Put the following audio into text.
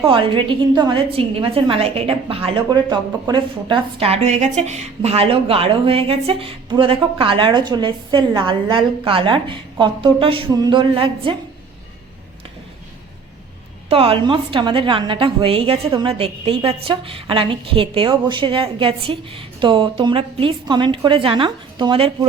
Already কিন্তু আমাদের চিংড়ি মাছের মালাইকারিটা ভালো করে টকবক করে ফোটা স্টার্ট হয়ে গেছে, ভালো গাঢ় হয়ে গেছে পুরো। দেখো কালারও চলে এসছে, লাল লাল কালার, কতটা সুন্দর লাগছে। তো অলমোস্ট আমাদের রান্নাটা হয়েই গেছে, তোমরা দেখতেই পাচ্ছ। আর আমি খেতেও বসে গেছি। তো তোমরা প্লিজ কমেন্ট করে জানাও তোমাদের পুরো।